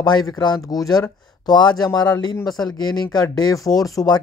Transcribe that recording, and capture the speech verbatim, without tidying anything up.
भाई विक्रांत गुजर। तो आज हमारा lean muscle gaining का डे फोर, सुबह।